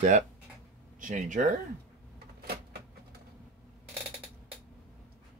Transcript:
Step changer.